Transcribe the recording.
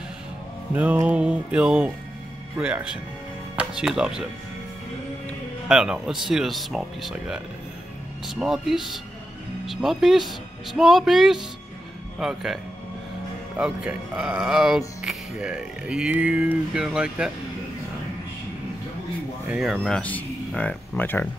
No ill reaction. She loves it. I don't know. Let's see a small piece like that. Small piece? Small piece? Small piece? Okay. Okay. Okay. Are you gonna like that? Yeah, you're a mess. All right, my turn.